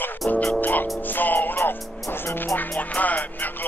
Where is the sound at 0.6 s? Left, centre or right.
Left.